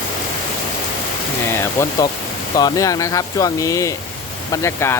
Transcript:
แหมฝนตกต่อเนื่องนะครับ ช่วงนี้ บรรยากาศ